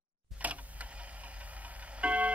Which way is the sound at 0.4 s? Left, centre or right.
Right.